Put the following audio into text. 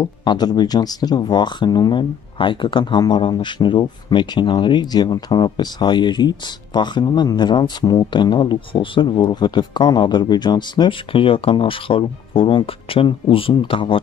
Ադրբեջանցիները վախենում են հայկական համարանիշներով մեքենաներից եւ ընդհանրապես հայերից, վախենում են նրանց մոտենալ ու խոսել, որովհետեւ կան ադրբեջանցիներ քրեական աշխարհում, որոնք չեն ուզում։